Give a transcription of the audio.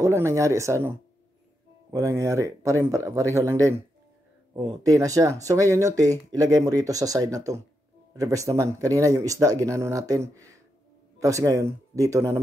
Walang nangyari sa ano. Walang nangyari. Pareho lang din. O, T na siya. So ngayon yung T, ilagay mo rito sa side na to. Reverse naman. Kanina yung isda, ginano natin. Tapos ngayon, dito na naman.